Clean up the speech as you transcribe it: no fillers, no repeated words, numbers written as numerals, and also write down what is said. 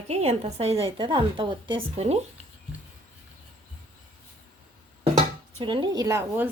ఎంత సైజ్ అవుతుందో అంత ఒత్తేసుకొని చూడండి ఇలా.